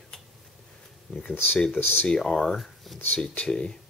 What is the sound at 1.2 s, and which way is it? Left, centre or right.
Speech, left.